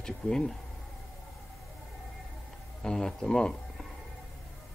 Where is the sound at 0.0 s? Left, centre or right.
Centre.